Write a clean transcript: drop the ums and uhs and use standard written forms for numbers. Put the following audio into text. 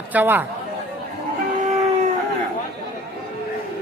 চাওয়া।